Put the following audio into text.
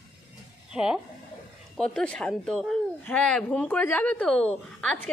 হ্যাঁ, কত শান্ত। হ্যাঁ, ভুম করে যাবে তো আজকে।